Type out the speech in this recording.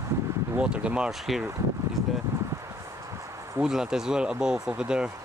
The water, the marsh here is the woodland as well above over there.